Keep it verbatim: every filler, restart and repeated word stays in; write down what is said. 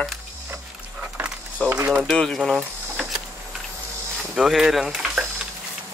So what we're gonna do is we're gonna go ahead and